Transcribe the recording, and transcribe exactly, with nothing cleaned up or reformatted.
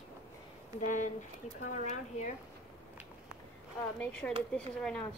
Then you come around here. Uh, make sure that this is right now.